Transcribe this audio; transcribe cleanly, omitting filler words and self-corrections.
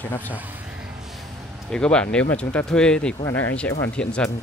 Chưa lắp xong. Thì các bạn nếu mà chúng ta thuê thì có khả năng anh sẽ hoàn thiện dần.